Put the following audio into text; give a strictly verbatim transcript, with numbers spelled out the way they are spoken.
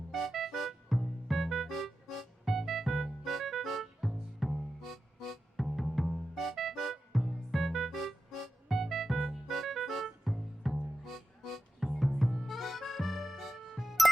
(no speech)